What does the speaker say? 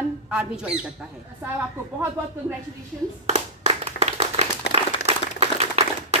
Army join करता है। साहब, आपको बहुत बहुत कंग्रेचुलेशंस।